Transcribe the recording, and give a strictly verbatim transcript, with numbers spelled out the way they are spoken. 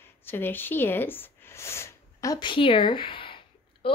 So there she is. Up here.